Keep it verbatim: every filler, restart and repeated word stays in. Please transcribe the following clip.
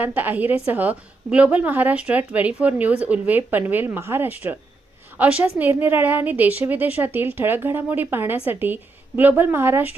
आहिरेसह global Maharashtra twenty four news, Ulwe, Panvel, Maharashtra. अशाच निरनिराळ्या आणि देशविदेशातील ठळक घडामोडी पाहण्यासाठी ग्लोबल महाराष्ट्र.